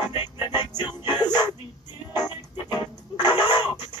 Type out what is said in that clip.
Nick, Nick, Jr. Come on.